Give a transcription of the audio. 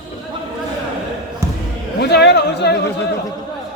먼저 해라, 먼저 해라, 먼저 해라.